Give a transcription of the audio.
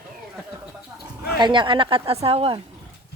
Kanyang anak at asawa.